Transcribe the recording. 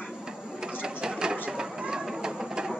A řekl jsem to.